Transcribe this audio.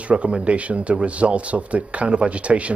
Recommendation the results of the kind of agitation.